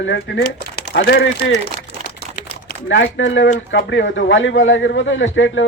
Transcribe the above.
ಹೇಳ್ತೀನಿ. ಅದೇ ರೀತಿ ನ್ಯಾಷನಲ್ ಲೆವೆಲ್ ಕಬಡ್ಡಿ, ಅದು ವಾಲಿಬಾಲ್ ಆಗಿರ್ಬೋದು, ಇಲ್ಲ ಸ್ಟೇಟ್ ಲೆವೆಲ್.